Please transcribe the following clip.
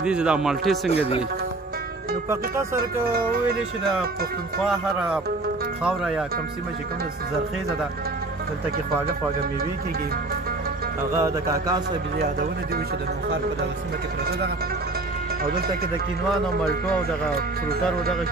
دي چې دا مالټې څنګه دي؟ نو په حقیقت سره که وویل شي، د پښتونخوا هره خاوره یا کوم سیمه چې کوم زرخیزه ده، دلته کې خواږه خواږه میوې کېږي. هغه د کاکا صاحب یادونه دي چې د نوښار په دغه سیمه کې پرته ده، او دلته کې د کینوانو، مالټو او دغه فروټرو دغه.